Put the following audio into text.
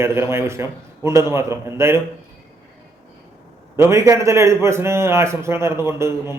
ഖേദകരമായ വിഷയം ഉണ്ടെന്ന് മാത്രം. എന്തായാലും ഡൊമിനിക് ആന്റണി എഴുതി പേഴ്സണ് ആശംസകൾ നേർന്നുകൊണ്ട്.